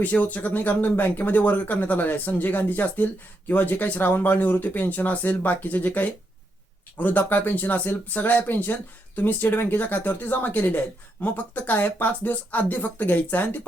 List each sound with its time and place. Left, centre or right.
0.0 s speech: left